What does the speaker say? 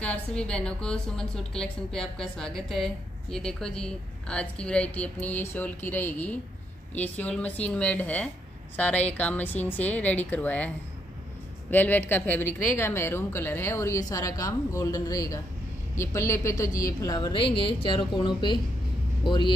नमस्कार सभी बहनों को, सुमन सूट कलेक्शन पे आपका स्वागत है। ये देखो जी, आज की वैरायटी अपनी ये शॉल की रहेगी। ये shawl machine made है, सारा ये काम मशीन से रेडी करवाया है। वेलवेट का फैब्रिक रहेगा, मैरून कलर है और ये सारा काम गोल्डन रहेगा। ये पल्ले पे तो जी ये फ्लावर रहेंगे चारों कोनों पे, और ये।